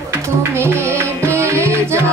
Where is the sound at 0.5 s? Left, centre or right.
Right.